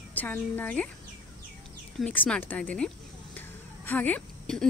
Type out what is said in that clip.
ಚೆನ್ನಾಗಿ ಮಿಕ್ಸ್ ಮಾಡ್ತಾಯಿದ್ದೀನಿ. ಹಾಗೆ.